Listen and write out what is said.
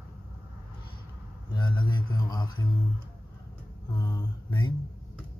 Ilalagay ko yung aking name.